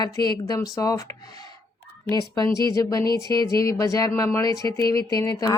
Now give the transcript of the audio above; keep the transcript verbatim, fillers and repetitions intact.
એકદમ સોફ્ટ ને સ્પંજી જ બની છે, જેવી બજારમાં મળે છે તેવી. તેને તમે.